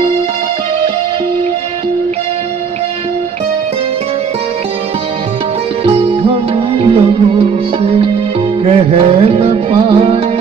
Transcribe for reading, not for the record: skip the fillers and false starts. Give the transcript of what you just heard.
हम लोगों से कह न पाए।